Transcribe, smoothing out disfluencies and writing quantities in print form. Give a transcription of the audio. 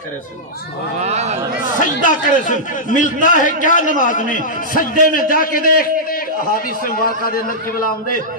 کریسن، سجدہ کریسن۔ ملتا ہے کیا نماز میں؟ سجدے میں جا کے دیکھ۔ احادیث مبارکہ دے اندر قبلہ آندے،